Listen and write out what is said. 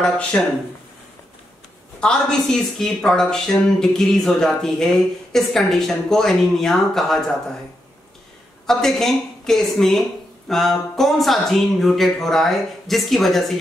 Production, RBCs की production decrease हो जाती है, इस कंडीशन को एनीमिया कहा जाता है। अब देखें कि इसमें कौन सा जीन म्यूटेट हो रहा है जिसकी वजह से।